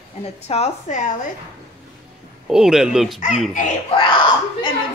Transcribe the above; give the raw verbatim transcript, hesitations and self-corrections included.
And a tossed salad. Oh, that looks beautiful. April! And